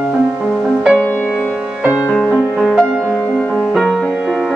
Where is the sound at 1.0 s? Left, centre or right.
Left.